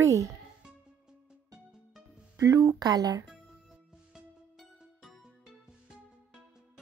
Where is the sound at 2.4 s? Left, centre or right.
Right.